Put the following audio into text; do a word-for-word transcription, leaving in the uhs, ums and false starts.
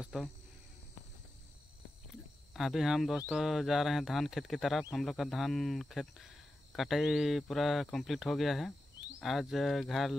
दोस्तों अभी हम दोस्तों जा रहे हैं धान खेत की तरफ। हम लोग का धान खेत कटाई पूरा कंप्लीट हो गया है। आज घर।